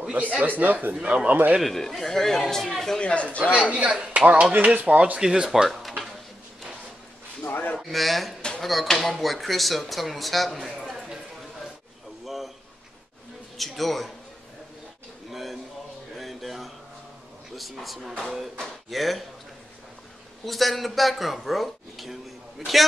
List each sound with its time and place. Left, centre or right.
0.1 s speech: right
0.9 s speech: centre
1.6 s speech: centre
3.0 s speech: left
3.9 s speech: centre
5.2 s speech: centre
5.7 s drawer open or close: centre
7.4 s a sound: left
7.8 s speech: centre
13.6 s speech: centre
15.2 s a sound: centre
17.6 s speech: centre
20.4 s speech: centre